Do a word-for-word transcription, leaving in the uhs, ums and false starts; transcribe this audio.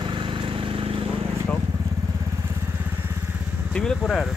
Go and talk. तिमीले पुरा हेर।